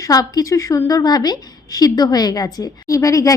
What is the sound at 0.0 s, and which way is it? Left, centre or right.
Speech, left.